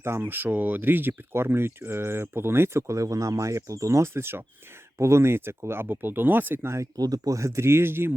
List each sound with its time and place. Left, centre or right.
0.0 s speech: right
6.9 s speech: right